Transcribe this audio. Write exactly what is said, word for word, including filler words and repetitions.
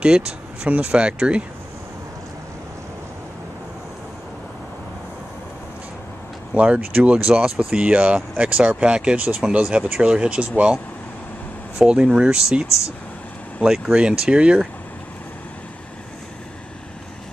Gate from the factory. Large dual exhaust with the uh, X R package. This one does have the trailer hitch as well. Folding rear seats, light gray interior.